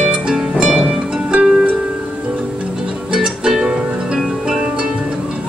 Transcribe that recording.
(no speech)